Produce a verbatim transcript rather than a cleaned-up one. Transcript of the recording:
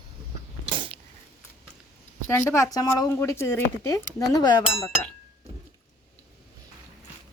രണ്ട് പച്ചമുളകും കൂടി കീറിയിട്ടിട്ട് ഇതൊന്ന് വേവാൻ വെക്കാം.